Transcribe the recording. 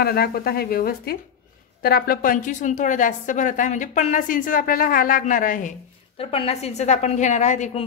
मला दाखवत आहे व्यवस्थित. तर आपलं 25हून थोडं जास्त भरत आहे, म्हणजे 50 इंच आपल्याला हा लागणार आहे. तर 50 इंच आपण घेणार आहे इकडून.